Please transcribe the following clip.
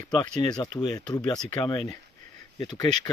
Plachtinec a tu je trubiaci kameň. Je tu keška.